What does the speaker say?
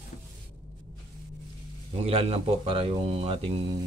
Yung ilalim lang po para yung ating